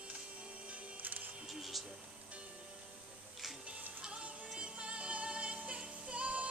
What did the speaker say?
In Jesus' name.